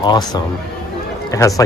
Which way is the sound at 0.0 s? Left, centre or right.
Centre.